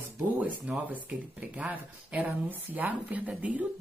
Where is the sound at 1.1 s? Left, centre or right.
Centre.